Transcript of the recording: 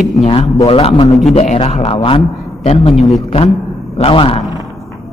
Bola menuju daerah lawan dan menyulitkan lawan.